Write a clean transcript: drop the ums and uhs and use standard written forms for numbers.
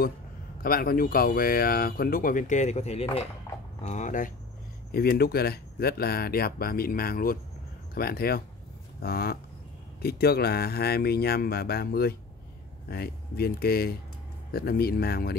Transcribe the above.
Các bạn có nhu cầu về khuôn đúc và viên kê thì có thể liên hệ. Đó, đây. Cái viên đúc ra đây rất là đẹp và mịn màng luôn. Các bạn thấy không? Đó. Kích thước là 25 và 30. Đấy, viên kê rất là mịn màng và đẹp.